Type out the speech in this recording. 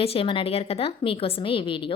చేయమని అడిగారు కదా, మీకోసమే ఈ వీడియో.